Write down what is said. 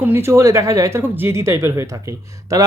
খুব নিচু হলে দেখা যায় তারা খুব জেদি টাইপের হয়ে থাকে। তারা।